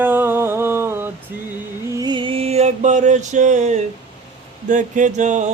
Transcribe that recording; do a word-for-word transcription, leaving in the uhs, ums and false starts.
আছি, একবার এসে দেখে যাও।